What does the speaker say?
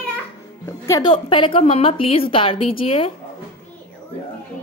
कह दो पहले, कहो मम्मा प्लीज उतार दीजिए।